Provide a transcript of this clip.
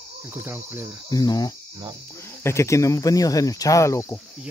Encontraron culebra. No. No. Es que aquí no hemos venido a hacer ñochada, loco.